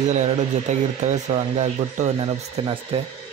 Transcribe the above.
ಎರಡು ಜೊತೆಗಿರ್ತವೆ. ಸೊ ಹಂಗಾಗ್ಬಿಟ್ಟು ನೆನಪಿಸ್ತೀನಿ ಅಷ್ಟೇ.